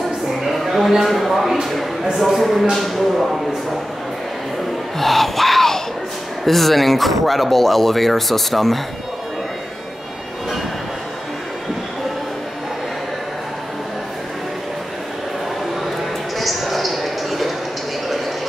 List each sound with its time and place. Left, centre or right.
0.4 s speech: centre
4.9 s a sound: centre
6.4 s speech: centre
16.3 s music: centre